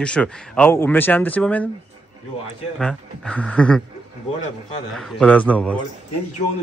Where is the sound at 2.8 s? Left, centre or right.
Centre.